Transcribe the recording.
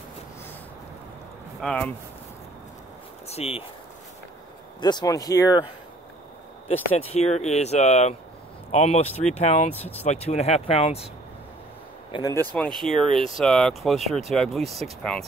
Let's see. This one here, this tent here is almost 3 pounds. It's like 2.5 pounds. And then this one here is closer to, I believe, 6 pounds.